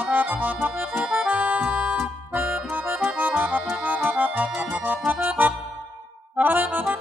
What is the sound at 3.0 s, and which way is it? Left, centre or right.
Accordion, right.